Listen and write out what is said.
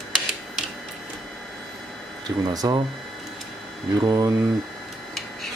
그리고 나서 이런.